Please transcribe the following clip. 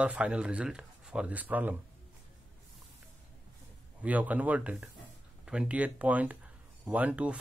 Our final result for this problem. We have converted 28.125